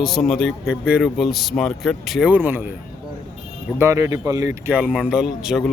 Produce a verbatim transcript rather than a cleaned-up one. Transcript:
చూస్తున్నది Pebbair bulls market. ఏ ఊరు మనది? బుడ్డారెడ్డిపల్లి, ఇటిక్యాల మండల్, జగుల.